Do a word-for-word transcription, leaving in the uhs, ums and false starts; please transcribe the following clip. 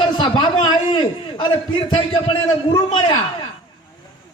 સભામાં આવી અને પીર થઈ ગયો, પણ એને ગુરુ મળ્યા.